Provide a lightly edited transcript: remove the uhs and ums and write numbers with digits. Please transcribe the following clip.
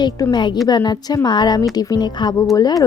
একটু ম্যাগি বানাচ্ছে, মা আর আমি টিফিনে খাবো বলে। আর